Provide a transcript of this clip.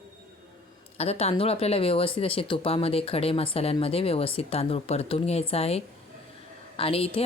आता तांदूळ आपल्याला व्यवस्थित असे तुपामध्ये खडे मसाल्यांमध्ये व्यवस्थित तांदूळ परतून घ्यायचा आहे. आणि इथे